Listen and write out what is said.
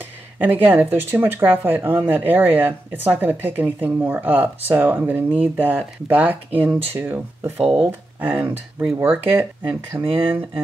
And again, if there's too much graphite on that area, it's not going to pick anything more up. So I'm going to knead that back into the fold and rework it and come in.